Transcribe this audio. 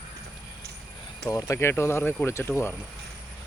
തോർത്തൊക്കെ ആയിട്ട് വന്ന് പറഞ്ഞാൽ കുളിച്ചിട്ട് പോകാറുന്നു.